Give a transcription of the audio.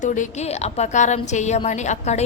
భగవంతుడికి అపకారం చెయ్యమని అక్కడ.